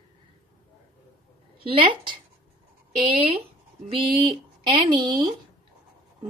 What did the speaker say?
Let A be any